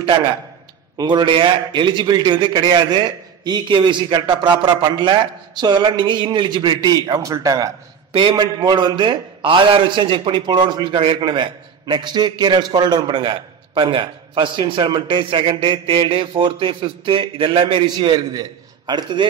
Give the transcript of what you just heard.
சொல்லிட்டாங்க, உங்களுடைய எலிஜிபிலிட்டி வந்து கிடையாது, இகேஒய்சி கரெக்டாக ப்ராப்பராக பண்ணல, ஸோ அதெல்லாம் நீங்கள் இன்எலிஜிபிலிட்டி அப்படின்னு சொல்லிட்டாங்க. பேமெண்ட் மோடு வந்து ஆதார் வச்சு தான் செக் பண்ணி போடுவான்னு சொல்லியிருக்காங்க ஏற்கனவே. நெக்ஸ்ட் கீழே ஸ்க்ரோல் டவுன் பண்ணுங்க, பாருங்க, first instalment, second, third, fourth, fifth இதெல்லாமே ரிசீவ் ஆயிருக்குது. அடுத்தது.